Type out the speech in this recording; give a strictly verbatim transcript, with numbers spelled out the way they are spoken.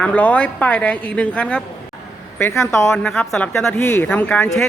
ามร้อย ป้ายแดงอีกหนึ่งคันครับ เป็นขั้นตอนนะครับสำหรับเจ้าหน้าที่ทำการเช็ค